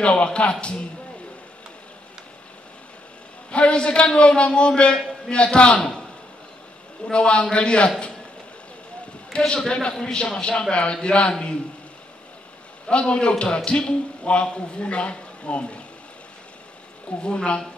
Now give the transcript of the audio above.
Wakati. Haiwezekani wewe una ng'ombe 500 unawaangalia tu, kesho utaenda kulisha mashamba ya jirani. Lazima uje utaratibu wa kuvuna ng'ombe, kuvuna.